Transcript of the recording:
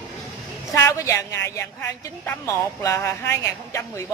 Sau cái ngày giàn khoan 981 là 2014.